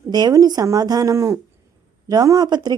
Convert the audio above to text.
దేవుని సమాధానము. రోమాపత్రిక.